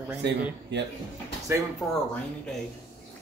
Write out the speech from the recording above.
Save them. Yep. Save them for a rainy day.